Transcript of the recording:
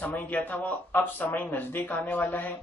समय दिया था वो अब समय नजदीक आने वाला है।